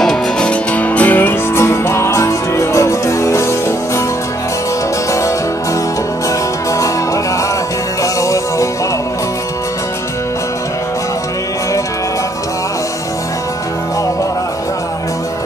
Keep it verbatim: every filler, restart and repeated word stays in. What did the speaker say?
Just to watch him. When I hear that whistle blowing, I hang my head and cry. Oh, Lord, I cry.